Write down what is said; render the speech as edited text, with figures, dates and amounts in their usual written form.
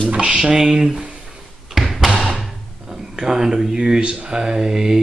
The machine, I'm going to use a